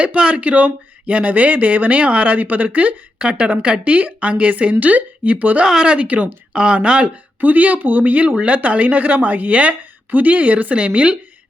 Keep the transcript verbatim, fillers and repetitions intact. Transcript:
பார்க்கிறோம். எனவே தேவனை ஆராதிப்பதற்கு கட்டடம் கட்டி அங்கே சென்று இப்போது ஆராதிக்கிறோம். ஆனால் புதிய பூமியில் உள்ள தலைநகரமாகிய புதிய எருசலேமில்.